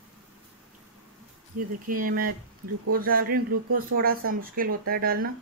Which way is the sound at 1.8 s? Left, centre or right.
Right.